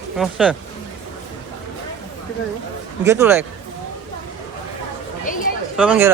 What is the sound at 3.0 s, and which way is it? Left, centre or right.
Speech, centre.